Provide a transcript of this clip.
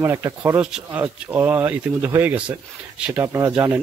একটা খরচ ইতিমধ্যে হয়ে গেছে, সেটা আপনারা জানেন।